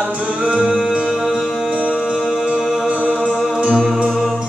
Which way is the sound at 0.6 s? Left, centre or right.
Centre.